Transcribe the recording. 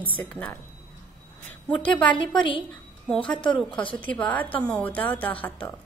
Signal. ମୁଠେ ବାଲି ପରି ମୋ ହାତରୁ ଖସୁଥିବା ତମ ଓଦା ଓଦା ହାତ।